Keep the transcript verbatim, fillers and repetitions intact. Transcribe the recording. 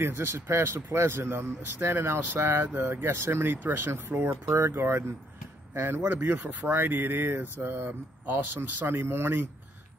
This is Pastor Pleasant. I'm standing outside the Gethsemane Threshing Floor Prayer Garden, and what a beautiful Friday it is. Um, awesome sunny morning.